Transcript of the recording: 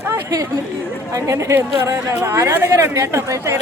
എനിക്ക് അങ്ങനെ എന്ത് പറയാനാണ്, ആരാധകരുണ്ട് കേട്ടോ, പ്രേക്ഷകർ.